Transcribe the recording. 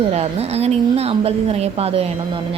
തരാമെന്ന്. അങ്ങനെ ഇന്ന് അമ്പലത്തിൽ നിന്ന് ഇറങ്ങിയപ്പോൾ അത് വേണമെന്ന് പറഞ്ഞു.